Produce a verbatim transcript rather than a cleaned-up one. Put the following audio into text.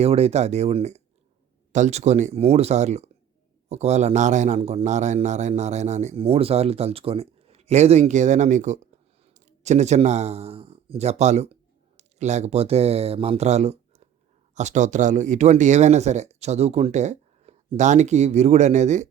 దేవుడైతే ఆ దేవుడిని తలుచుకొని మూడు సార్లు, ఒకవేళ నారాయణ అనుకోండి, నారాయణ నారాయణ నారాయణ అని మూడు సార్లు తలుచుకొని, లేదు ఇంకేదైనా మీకు చిన్న చిన్న జపాలు లేకపోతే మంత్రాలు అష్టోత్తరాలు ఇటువంటి ఏవైనా సరే చదువుకుంటే దానికి విరుగుడు అనేది.